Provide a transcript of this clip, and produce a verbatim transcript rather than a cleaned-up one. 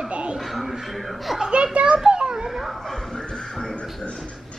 Today. I get open.